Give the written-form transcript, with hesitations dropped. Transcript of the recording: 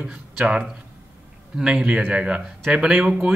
Charge नहीं लिया जाएगा, चाहे भले ही वो कोई।